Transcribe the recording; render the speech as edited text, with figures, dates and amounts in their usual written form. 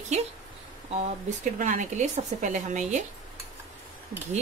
देखिए, और बिस्किट बनाने के लिए सबसे पहले हमें ये घी।